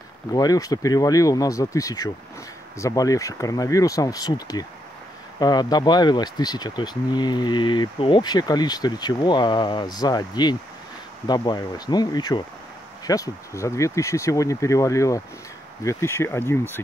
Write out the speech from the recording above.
Говорил, что перевалило у нас за 1000 заболевших коронавирусом в сутки. Добавилось 1000, то есть не общее количество или чего, а за день добавилось. Ну и что? Сейчас вот за 2000 сегодня перевалило, 2011.